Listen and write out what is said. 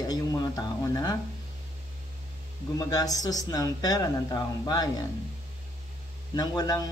Ay yung mga tao na gumagastos ng pera ng taong bayan nang walang